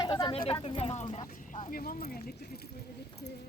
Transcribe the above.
Cosa mi ha detto mia mamma? Mia mamma mi ha detto che tipo vedete.